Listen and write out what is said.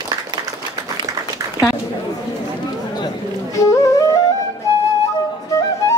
(no speech)